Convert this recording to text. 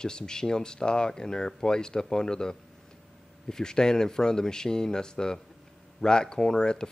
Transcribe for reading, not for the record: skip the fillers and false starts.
Just some shim stock, and they're placed up under the, if you're standing in front of the machine, that's the right corner at the